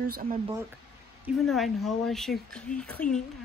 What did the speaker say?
At my book, even though I know I should be cleaning.